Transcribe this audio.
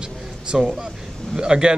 So again,